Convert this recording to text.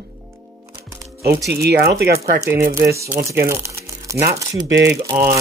OTE. I don't think I've cracked any of this. Once again, not too big on